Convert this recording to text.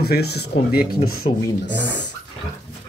Veio se esconder aqui no Suínas.